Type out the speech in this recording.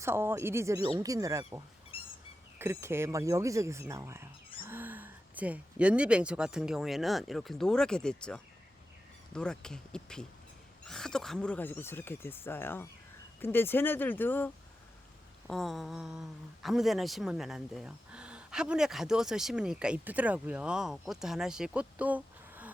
이리저리 옮기느라고 그렇게 막 여기저기서 나와요. 제 연리뱅초 같은 경우에는 이렇게 노랗게 됐죠. 노랗게 잎이 하도 가물어 가지고 저렇게 됐어요. 근데 쟤네들도 아무데나 심으면 안 돼요. 화분에 가두어서 심으니까 이쁘더라고요. 꽃도 하나씩, 꽃도.